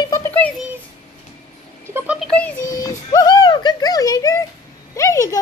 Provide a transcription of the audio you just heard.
Puppy crazies. You got puppy crazies. Woohoo! Good girl, Jaeger. There you go.